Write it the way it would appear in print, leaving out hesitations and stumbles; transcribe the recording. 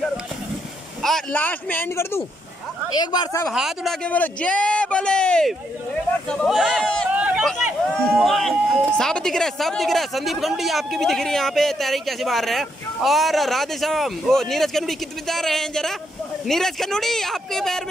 और लास्ट में एंड कर दूं, एक बार सब हाथ उठा के बोलो जय बोले। सब दिख रहा है, सब दिख रहा है। संदीप खंडूड़ी आपके भी दिख रही है यहाँ पे तैयारी कैसे मार रहे हैं। और राधेश्याम वो नीरज खंडूड़ी कितने जा रहे हैं जरा, नीरज खंडूड़ी आपके पैर में।